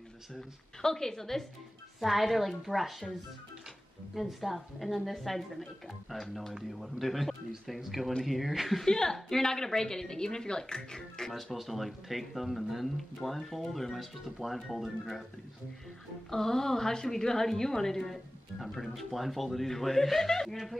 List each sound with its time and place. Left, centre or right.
0.8 s a woman's voice: centre
2.0 s speech: centre
4.1 s speech: centre
8.8 s a woman's voice: left
11.6 s speech: centre
16.3 s a woman's voice: centre